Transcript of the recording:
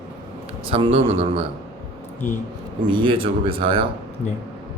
3 넣으면 얼마야? 2. 그럼 2의 제곱이 4야? 네.